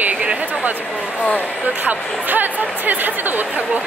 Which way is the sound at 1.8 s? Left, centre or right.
Right.